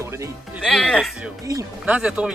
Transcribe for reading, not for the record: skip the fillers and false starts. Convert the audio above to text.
俺でいい？いいですよ。いいの？なぜトミ